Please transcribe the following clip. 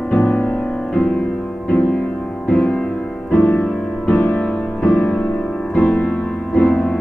(no speech)